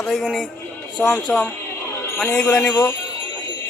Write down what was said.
বেগুনি, চমচম, মানে এগুলো নিব।